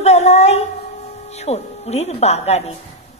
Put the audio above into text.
বেলায় সোদপুরের বাগানে।